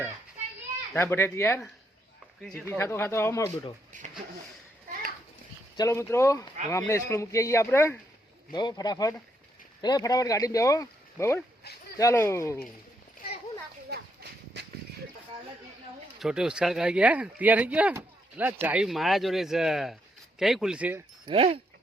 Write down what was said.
ત્યાં બટે તૈયાર, ચીકી ખાતો ખાતો આવો મારો બેટો. ચલો મિત્રો, હવે અમને સ્કૂલ મૂકી આવીએ આપણે, બરાબર? ફટાફટ ચલો, ફટાફટ ગાડી બેહો, બરાબર? ચાલો. છોટે ઉત્સાહ ખાઈ ગયા, તૈયાર થઈ ગયા. એટલે ચાવી મારા જોડે છે, કઈ ખુલશે? હે?